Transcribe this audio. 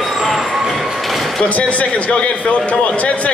Got 10 seconds. Go again, Philip. Come on, 10 seconds.